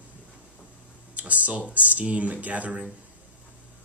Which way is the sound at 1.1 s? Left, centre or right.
Right.